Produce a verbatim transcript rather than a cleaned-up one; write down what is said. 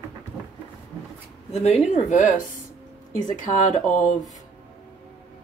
The Moon in reverse is a card of